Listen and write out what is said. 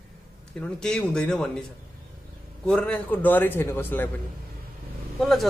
किनभने केही हुँदैन भन्ने छ। कोरोनाको डरै छैन कसैलाई पनि। कसलाई छ?